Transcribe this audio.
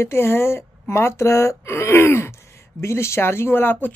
देते हैं मात्र बिजली चार्जिंग वाला आपको।